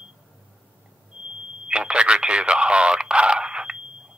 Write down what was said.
Integrity is a hard path.